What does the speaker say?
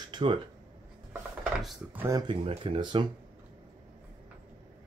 To it. Here's the clamping mechanism.